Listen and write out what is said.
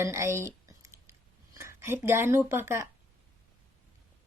Ay kahit gaano pa ka.